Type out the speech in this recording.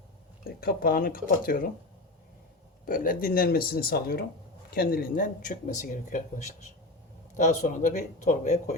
Ve kapağını kapatıyorum. Böyle dinlenmesini sağlıyorum. Kendiliğinden çökmesi gerekiyor arkadaşlar. Daha sonra da bir torbaya koyacağım.